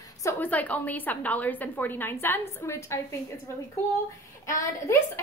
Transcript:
So it was like only $7.49, which I think is really cool. And this,